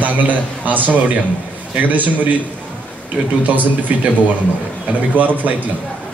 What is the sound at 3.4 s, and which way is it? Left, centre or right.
A man's voice, right.